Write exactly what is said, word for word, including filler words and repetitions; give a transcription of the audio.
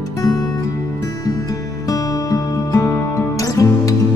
(no speech)